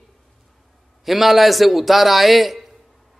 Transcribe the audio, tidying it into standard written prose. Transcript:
हिमालय से उतर आए।